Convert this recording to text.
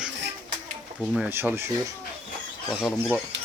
Bulmaya çalışıyor. Bakalım.